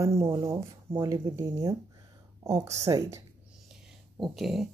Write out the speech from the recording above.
Mole of molybdenum oxide. Okay.